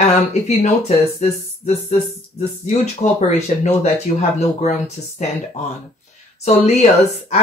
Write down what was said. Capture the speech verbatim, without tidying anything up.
Um, if you notice, this, this, this, this huge corporation know that you have no ground to stand on. So Leos,